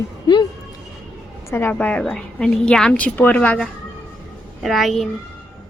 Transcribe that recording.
चला, bye bye. आणि ही आमची पोर बघा, रागिनी.